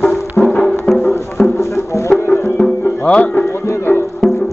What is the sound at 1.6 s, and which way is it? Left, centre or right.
Music, left.